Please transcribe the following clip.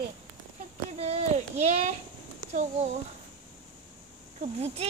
새끼들 얘 저거 그 무지.